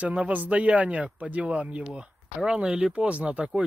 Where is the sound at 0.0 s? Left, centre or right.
Right.